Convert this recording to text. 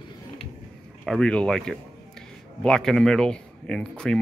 I really like it. Black in the middle and cream.